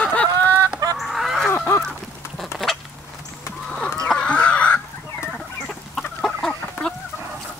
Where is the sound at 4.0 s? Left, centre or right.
Centre.